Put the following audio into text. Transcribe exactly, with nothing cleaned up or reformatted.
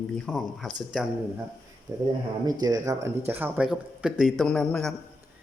มีห้องมหัศจรรย์อยู่นะครับ แต่ก็ยังหาไม่เจอครับ อันนี้จะเข้าไปก็ไปติดตรงนั้นนะครับ